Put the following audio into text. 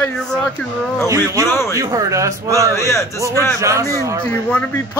You're rock and roll. What are we? You heard us. What are we? Yeah, describe us. I mean, do you want to be